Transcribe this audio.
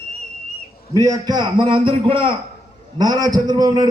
మీ అక్క మన అందరికి కూడా నారా చంద్రబాబు నాయుడు.